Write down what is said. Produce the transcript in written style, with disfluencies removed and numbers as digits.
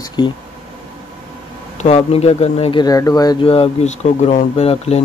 इसकी। तो आपने क्या करना है कि रेड वायर जो है आपकी इसको ग्राउंड पे रख लेनी।